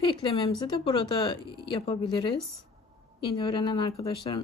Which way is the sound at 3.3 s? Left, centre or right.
Centre.